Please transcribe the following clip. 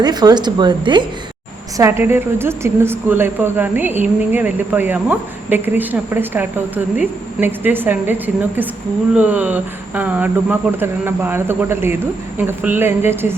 అది first birthday. Saturday రోజు చిన్న స్కూల్ అయిపోగానే ఈవినింగే వెళ్ళిపోయాము. డెకరేషన్ అప్పుడే స్టార్ట్ అవుతుంది. Next day Sunday చిన్నుకి school డుమ్మా కొడతాడన్న బాధ కూడా లేదు. ఇంకా ఫుల్ ఎంజాయ్ చేసి.